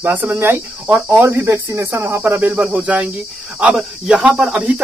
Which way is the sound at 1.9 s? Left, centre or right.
Right.